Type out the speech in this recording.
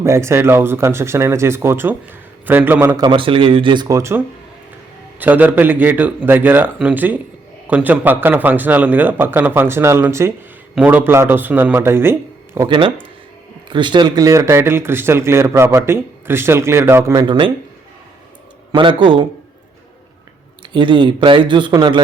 Back సైడ్లో house construction అయినా చేసుకోవచ్చు, ఫ్రంట్లో మనం కమర్షియల్గా యూజ్ చేసుకోవచ్చు. చౌదర్పల్లి గేటు దగ్గర నుంచి కొంచెం పక్కన ఫంక్షన్ హాల్ ఉంది కదా, పక్కన ఫంక్షన్ హాల్ నుంచి మూడో ప్లాట్ వస్తుందన్నమాట ఇది. ఓకేనా? Crystal clear title, crystal clear property, crystal clear document ఉన్నాయి. మనకు ఇది ప్రైస్ చూసుకున్నట్లయితే.